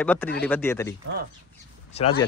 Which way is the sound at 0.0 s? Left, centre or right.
Centre.